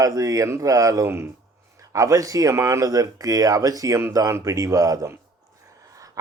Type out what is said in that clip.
என்றாலும் அவசியமானதற்கு அவசியம்தான் பிடிவாதம்.